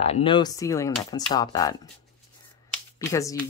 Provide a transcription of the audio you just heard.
No ceiling that can stop that, because you